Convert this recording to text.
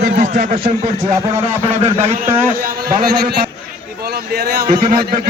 দৃষ্টি আকর্ষণ করছি, আপনারা আপনাদের দায়িত্ব ভালোভাবে ইতিমধ্যে।